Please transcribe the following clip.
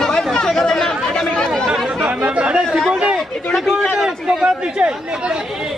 अरे security, security, इसको पीछे।